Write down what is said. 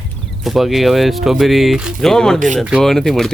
પપ્પા કે હવે સ્ટ્રોબેરી જોવા મળતી નથી. જોવા નથી મળતી.